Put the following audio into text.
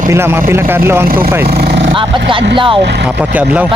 Mga pila ka adlaw ang 2.5? 4 ka adlaw. 4 ka adlaw.